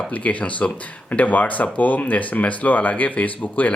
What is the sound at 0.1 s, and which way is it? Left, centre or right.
Speech, left.